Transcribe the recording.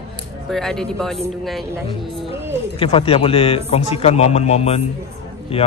Berada di bawah lindungan Ilahi. Mungkin Fathia boleh kongsikan momen-momen.